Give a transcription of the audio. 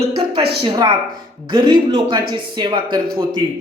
कलकत्ता शहरात गरीब लोकांची सेवा करीत होती.